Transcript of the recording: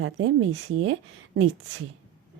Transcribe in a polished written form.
সাথে মিশিয়ে নিচ্ছি।